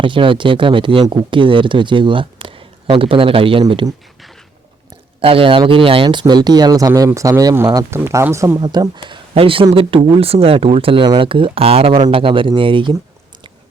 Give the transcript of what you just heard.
കുറച്ചുകൂടെ വെച്ചേക്കാൻ പറ്റും. ഞാൻ കുക്ക് ചെയ്ത് നേരത്തെ വെച്ചേക്കുക. നമുക്കിപ്പോൾ തന്നെ കഴിക്കാനും പറ്റും. അതെ, നമുക്കിനി അയൺ സ്മെൽറ്റ് ചെയ്യാനുള്ള സമയം മാത്രം, താമസം മാത്രം. അതിനുശേഷം നമുക്ക് ടൂൾസ് അല്ല, നമുക്ക് ആർമർ ഉണ്ടാക്കാൻ പറ്റുന്നതായിരിക്കും.